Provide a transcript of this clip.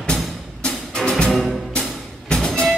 (no speech)